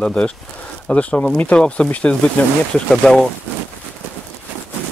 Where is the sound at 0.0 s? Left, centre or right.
Centre.